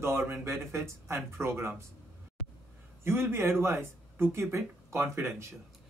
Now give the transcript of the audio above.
Government benefits and programs. You will be advised to keep it confidential.